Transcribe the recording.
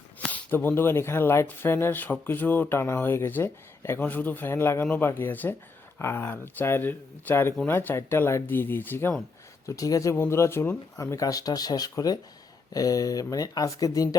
তো বন্ধুগণ, এখানে লাইট ফ্যানের সব কিছু টানা হয়ে গেছে, এখন শুধু ফ্যান লাগানো বাকি আছে। আর চার চার কোনায় চারটা লাইট দিয়ে দিয়েছি, কেমন? তো ঠিক আছে বন্ধুরা, চলুন আমি কাজটা শেষ করে মানে আজকের দিনটা।